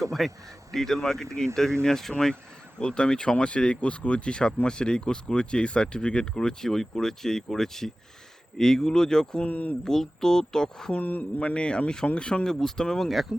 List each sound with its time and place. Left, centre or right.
0.2 s speech: centre
9.4 s speech: left
9.8 s speech: centre
11.0 s speech: left
11.3 s speech: left